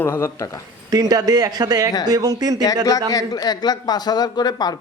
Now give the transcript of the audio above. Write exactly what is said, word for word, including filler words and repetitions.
হাজার টাকা। তিনটা দিয়ে একসাথে এক, হ্যাঁ। দুই এবং তিন, তিনটা দিয়ে এক লাখ দাম এক- এক লাখ পাঁচ হাজার করে পার।